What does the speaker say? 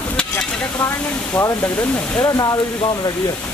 Tractor के कबाड़ा। बाहर डगदे ने। एह्दा नांऽ भी गांव लगी है।